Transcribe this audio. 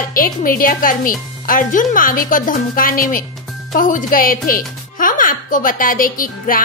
एक मीडिया कर्मी अर्जुन मावी को धमकाने में पहुंच गए थे। हम आपको बता दें कि ग्राम।